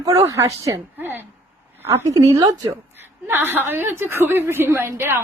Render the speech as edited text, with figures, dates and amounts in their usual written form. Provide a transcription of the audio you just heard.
তারপরেও হাসছেন। হ্যাঁ। আপনি কি নির্লজ্জ? না, আমি হচ্ছে খুবই ফ্রি মাইন্ডেড।